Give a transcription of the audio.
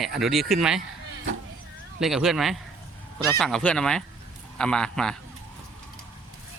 อ่ะดูดีขึ้นไหม เล่นกับเพื่อนไหม คนละฝั่งกับเพื่อนเอาไหมเอามามา